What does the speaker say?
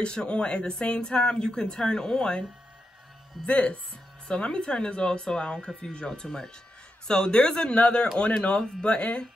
On at the same time, you can turn on this. So let me turn this off so I don't confuse y'all too much. So there's another on and off button.